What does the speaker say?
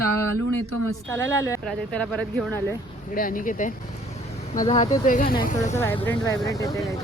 चालून येतो मस्त. चालायला आलोय, प्राजक्ताला परत घेऊन आलोय. इकडे अनिकेत आहे. माझा हात येतोय का नाही? थोडंसं व्हायब्रंट व्हायब्रंट येतोय.